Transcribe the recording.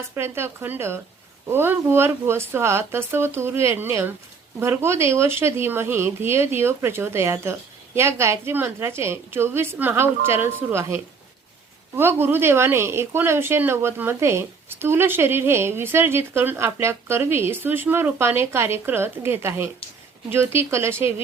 आजपर्यंत अखंड ओम भुवर भुवस्वहा तत्सवितुर्वरेण्यम भर्गो देवस्य धीमहि धियो धियो प्रचोदयात या गायत्री मंत्राचे 24 महाउच्चारण सुरू आहे व गुरुदेवाने 1990 मध्ये स्थूल शरीर हे विसर्जित करून आपल्या करवी सूक्ष्म रूपाने कार्य करत घेत आहे. ज्योती कलश हे.